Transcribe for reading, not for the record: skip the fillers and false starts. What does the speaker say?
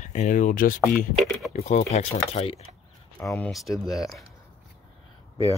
And it'll just be your coil packs weren't tight. I almost did that. But yeah.